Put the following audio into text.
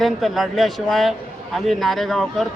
लढल्याशिवाय आम्ही नारेगावकर.